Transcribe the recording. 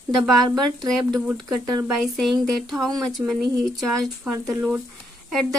The barber trapped woodcutter by saying that how much money he charged for the load. At the